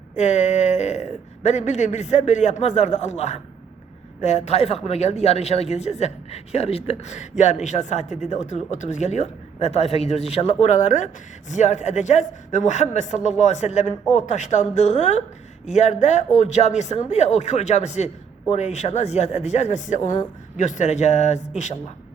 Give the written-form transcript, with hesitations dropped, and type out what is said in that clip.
Benim bildiğim bilse böyle yapmazlardı Allah'ım. Ve Taif aklıma geldi. Yarın inşallah gideceğiz ya. Yarın işte. Yarın inşallah saat 7'de otobüs geliyor ve Taif'e gidiyoruz inşallah. Oraları ziyaret edeceğiz ve Muhammed sallallahu aleyhi ve sellemin o taşlandığı yerde o camiye sığındı ya, o Kü Camisi, oraya inşallah ziyaret edeceğiz ve size onu göstereceğiz inşallah.